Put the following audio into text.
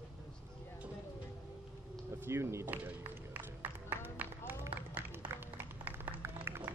If you need to go, you can go too. I'll keep going.